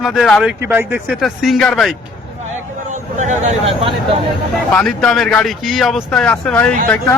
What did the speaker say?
আপনাদের আরো একটি বাইক দেখছি, এটা সিঙ্গার বাইক, পানির দামের গাড়ি। কি অবস্থায় আছে ভাই এই বাইকটা?